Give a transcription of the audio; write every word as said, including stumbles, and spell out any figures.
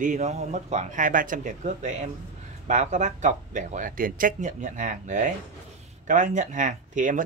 Đi nó mất khoảng hai ba trăm tiền cước đấy, em báo các bác cọc để gọi là tiền trách nhiệm nhận hàng đấy. Các bác nhận hàng thì em vẫn.